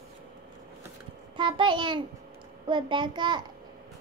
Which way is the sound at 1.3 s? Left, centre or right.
Centre.